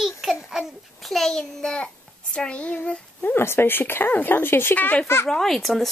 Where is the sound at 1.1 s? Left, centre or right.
Centre.